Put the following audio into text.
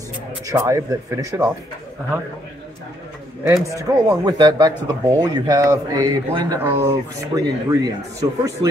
chive that finish it off. And to go along with that, back to the bowl, you have a blend of spring ingredients. So firstly,